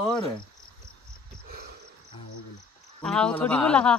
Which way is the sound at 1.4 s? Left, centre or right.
Right.